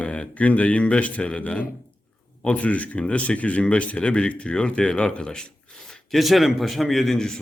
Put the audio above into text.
Evet, günde 25 TL'den 33 günde 825 TL biriktiriyor değerli arkadaşlar. Geçelim paşam 7.